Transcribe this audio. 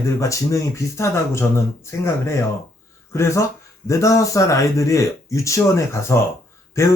애들과 지능이 비슷하다고 저는 생각을 해요. 그래서 4, 5살 아이들이 유치원에 가서 배울